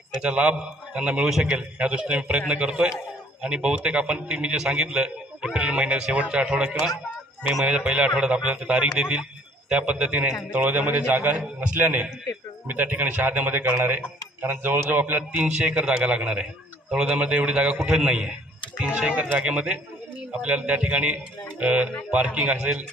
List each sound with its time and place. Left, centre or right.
0.2 s a man's voice: centre